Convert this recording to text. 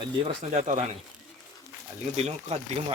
വലിയ പ്രശ്നമില്ലാത്ത അതാണ്. അല്ലെങ്കിൽ ഇതിലൊക്കെ അധികം.